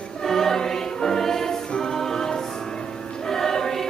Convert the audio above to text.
Merry Christmas. Merry